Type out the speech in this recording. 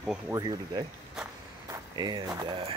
We're here today, and